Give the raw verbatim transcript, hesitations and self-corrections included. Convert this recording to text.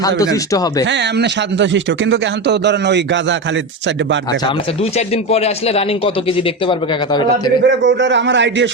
শান্তশিষ্ট হবে। হ্যাঁ, এমনি শান্তশিষ্ট, কিন্তু এখন তো ধরেন ওই গাঁজা খালি চারটে বার দেখা। আচ্ছা, আমরা দুই চার দিন পরে আসলে রানিং কত কেজি দেখতে পারবে কাকা তাও এটা থেকে? গরুটার আমার আইডিয়া।